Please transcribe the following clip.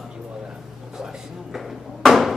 You wanna apply.